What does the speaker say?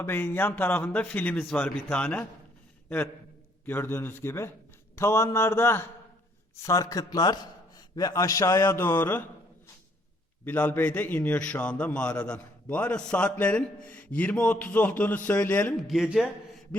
Bey'in yan tarafında filimiz var bir tane. Evet, gördüğünüz gibi. Tavanlarda sarkıtlar ve aşağıya doğru Bilal Bey de iniyor şu anda mağaradan. Bu ara saatlerin 20.30 olduğunu söyleyelim. Gece.